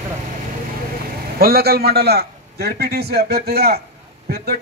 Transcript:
పొల్కల్ మండల జడ్పీటీసీ అభ్యర్థిగా పెద్ద.